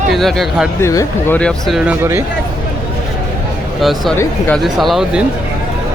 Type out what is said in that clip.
এই জায়গায় ঘাট দিবে গৌরী আফসারি নগরী, সরি গাজী সালাউদ্দিন।